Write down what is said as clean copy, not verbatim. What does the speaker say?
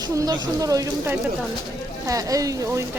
সুন্দর সুন্দর ওইরকম টাইপের দাম। হ্যাঁ, এই ওই।